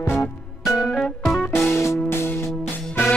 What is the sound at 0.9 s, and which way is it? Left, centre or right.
Music, centre.